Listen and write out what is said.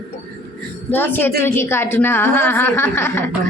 தோசையை தூக்கி காட்டுனா.